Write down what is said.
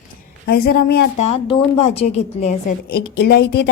हयसर आम्ही आता दोन भाजये घेतले असत, एक इलायती.